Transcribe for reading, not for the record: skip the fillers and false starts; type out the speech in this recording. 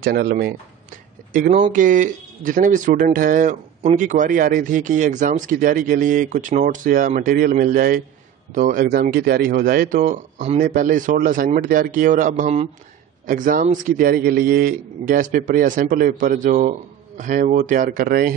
Channel में। इग्नू के जितने भी स्टूडेंट हैं उनकी क्वारी आ रही थी कि एग्ज़ाम्स की तैयारी के लिए कुछ नोट्स या मटेरियल मिल जाए तो एग्ज़ाम की तैयारी हो जाए। तो हमने पहले सोल्ड असाइनमेंट तैयार किए और अब हम एग्ज़ाम्स की तैयारी के लिए गैस पेपर या सैम्पल पेपर जो हैं वो तैयार कर रहे हैं।